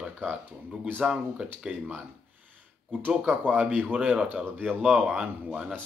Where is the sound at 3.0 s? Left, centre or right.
Right.